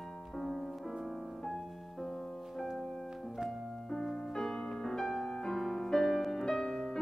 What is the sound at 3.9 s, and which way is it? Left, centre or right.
Music, centre.